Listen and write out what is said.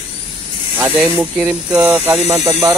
Ada yang mau kirim ke Kalimantan Barat.